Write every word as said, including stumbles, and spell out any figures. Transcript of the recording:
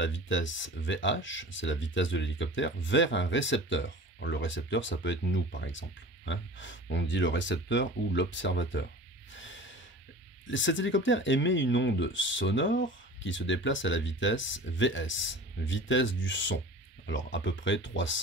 La vitesse V H, c'est la vitesse de l'hélicoptère, vers un récepteur. Le récepteur, ça peut être nous, par exemple. Hein. On dit le récepteur ou l'observateur. Cet hélicoptère émet une onde sonore qui se déplace à la vitesse V S, vitesse du son. Alors à peu près trois cents.